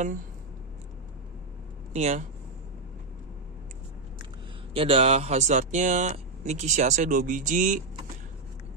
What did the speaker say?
Ini ya. Ini ada hazardnya, ini kisi AC 2 biji.